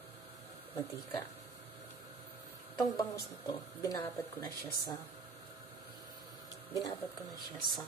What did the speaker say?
Mantika. Itong bangus na to, binabad ko na siya sa.